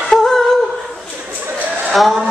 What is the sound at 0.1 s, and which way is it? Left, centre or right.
Humming, centre.